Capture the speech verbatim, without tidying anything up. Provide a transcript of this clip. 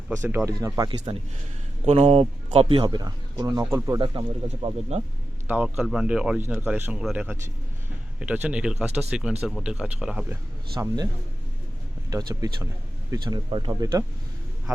Percent original Pakistani, কোনো copy হবে না, কোনো নকল প্রোডাক্ট আমাদের কাছে পাবেন না। তাওয়াক্কাল ব্র্যান্ডের অরিজিনাল কালেকশনগুলো দেখাচ্ছি। এটা হচ্ছে নেকের কাজটা, সিকোয়েন্সের মধ্যে কাজ করা হবে সামনে। এটা হচ্ছে পিছনে, পিছনের পার্ট হবে এটা।